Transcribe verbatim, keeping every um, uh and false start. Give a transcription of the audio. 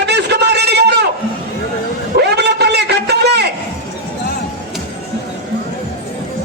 సతీష్ కుమార్ రెడ్డి గారు, ఓబులపల్లి కట్టాలి.